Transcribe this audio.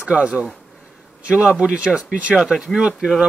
Рассказывал. Пчела будет сейчас печатать мед, перерабатывать.